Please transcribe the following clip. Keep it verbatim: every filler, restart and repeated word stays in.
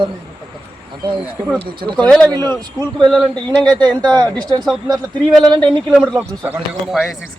ఇప్పుడు ఒకవేళ వీళ్ళు స్కూల్కి వెళ్ళాలంటే ఈనంగా అయితే ఎంత డిస్టెన్స్ అవుతుంది? అట్లా తిరిగి వెళ్ళాలంటే ఎన్ని కిలోమీటర్లు అవుతుంది సార్? అక్కడ నుంచి ఒక ఫైవ్ సిక్స్.